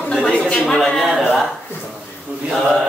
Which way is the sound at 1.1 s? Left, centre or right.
Centre.